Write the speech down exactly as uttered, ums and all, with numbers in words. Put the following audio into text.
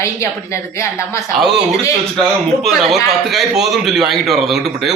வைங்க அப்படின்னதுக்கு அந்த அம்மா அவங்க உரிச்சு வச்சுட்டாங்க முப்பது, நான் ஒரு பத்து காய் போதும்னு சொல்லி வாங்கிட்டு வர்றதை விட்டுப்புட்டு.